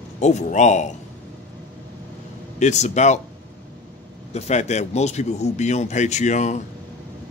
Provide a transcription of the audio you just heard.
Overall, it's about the fact that most people who be on Patreon,